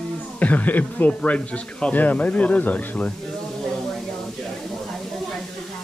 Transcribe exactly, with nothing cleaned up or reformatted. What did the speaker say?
Poor Brent just covered. Yeah, maybe it is actually.